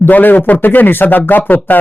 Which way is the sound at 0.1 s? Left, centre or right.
Left.